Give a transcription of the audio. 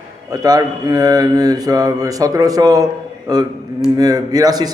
তার 1782।